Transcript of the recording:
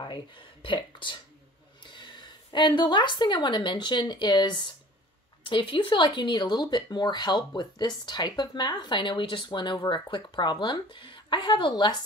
I picked. And the last thing I want to mention is, if you feel like you need a little bit more help with this type of math, I know we just went over a quick problem, I have a lesson.